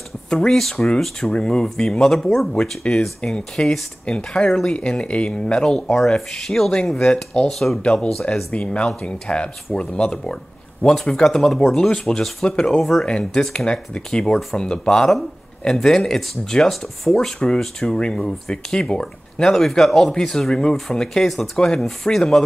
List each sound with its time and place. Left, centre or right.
0.3 s speech: centre
5.9 s speech: centre
7.8 s speech: left; by 13.0 s centre
13.0 s speech: centre
19.5 s speech: centre